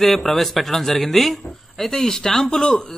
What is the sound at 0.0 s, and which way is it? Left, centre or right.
A man's voice, centre.